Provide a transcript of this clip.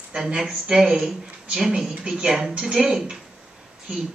The next day Jimmy began to dig. He